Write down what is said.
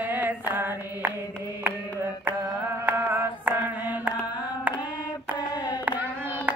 सारे देवता आसन लावे पहला।